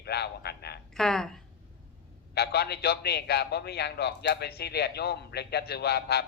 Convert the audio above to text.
ลาวว่าหั่นนะ ค่ะ ก็ก่อนที่จบนี่ก็บ่มีหยังดอก อย่าไปซีเรียสโยม เล็กจัดถือว่าพระ